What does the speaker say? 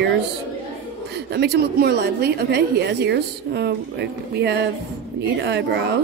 Ears. That makes him look more lively. Okay, he has ears. We need eyebrows.